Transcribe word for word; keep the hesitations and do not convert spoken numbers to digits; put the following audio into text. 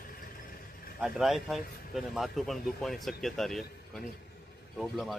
આ ડ્રાય થાય તો એને માથું પણ દુખવાની શક્યતા રહે, ઘણી પ્રોબ્લેમ આવે.